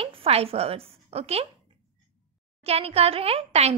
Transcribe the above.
5 hours. Okay, क्या निकाल रहे हैं? टाइम।